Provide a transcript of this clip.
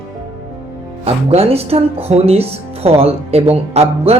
আফগানিস্তান খনিজ, ফল এবং আফগান।